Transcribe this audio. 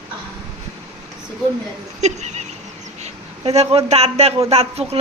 सुकून मिला। ওই দেখো দাঁত, দেখো দাঁত পোকলা।